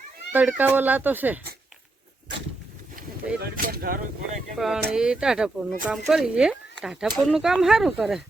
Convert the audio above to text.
તડકાવો લાતો છે, પણ એ ટાઢાપુરનું કામ કરી છે. ટાઢાપુરનું કામ સારું કરે.